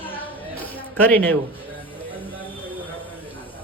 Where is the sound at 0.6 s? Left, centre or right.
Centre.